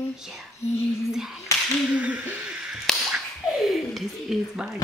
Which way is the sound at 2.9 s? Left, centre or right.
Centre.